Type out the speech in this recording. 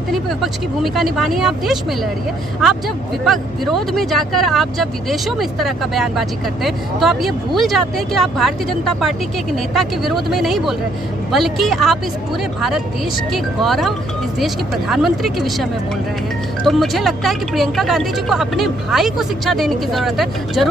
इतनी विपक्ष की भूमिका निभानी है, आप देश में लड़िए। आप जब विपक्ष विरोध में जाकर आप जब विदेशों में इस तरह का बयानबाजी करते हैं तो आप ये भूल जाते हैं कि आप भारतीय जनता पार्टी के एक नेता के विरोध में नहीं बोल रहे, बल्कि आप इस पूरे भारत देश के गौरव, इस देश के प्रधानमंत्री के विषय में बोल रहे हैं। तो मुझे लगता है कि प्रियंका गांधी जी को अपने भाई को शिक्षा देने की जरूरत है। जरूर।